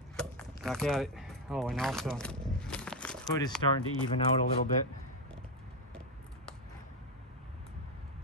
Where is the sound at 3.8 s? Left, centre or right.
Left.